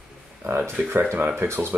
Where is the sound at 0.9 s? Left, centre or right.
Right.